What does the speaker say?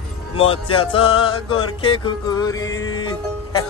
मच्या छ गोर्खे खुकुरी।